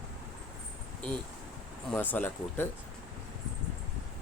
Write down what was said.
ഈ മസാലക്കൂട്ട്.